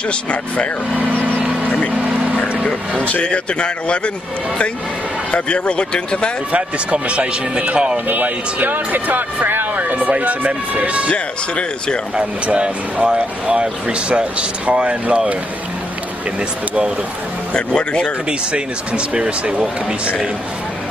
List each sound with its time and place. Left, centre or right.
0.1 s a man's voice: left
3.1 s a man's voice: left
5.3 s a man's voice: left
6.5 s speech: right
7.6 s speech: right
8.1 s speech: right
10.1 s speech: right
13.0 s speech: right
17.6 s a man's voice: left
18.5 s speech: right